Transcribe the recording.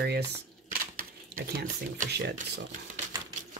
I can't sing for shit, so.